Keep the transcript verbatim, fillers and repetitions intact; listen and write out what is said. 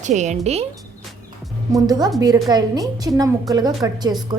చేయండి. ముందుగా బీరకాయల్ని చిన్న ముక్కలుగా కట్ చేసుకొని.